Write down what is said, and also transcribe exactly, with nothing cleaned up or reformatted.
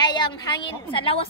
Ay ang hangin sa lawas.